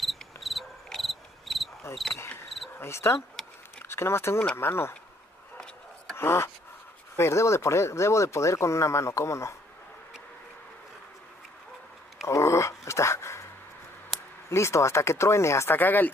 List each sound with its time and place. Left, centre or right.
0.0 s cricket: centre
2.8 s speech: left
3.4 s a sound: centre
3.8 s speech: left
6.1 s speech: left
12.3 s dog: left
14.5 s speech: left
15.8 s speech: left